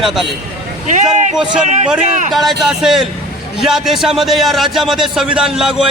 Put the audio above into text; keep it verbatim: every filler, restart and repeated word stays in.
आले. जर उपोषण मरण काढायचं असेल, या देशामध्ये, या राज्यामध्ये संविधान लागू आहे.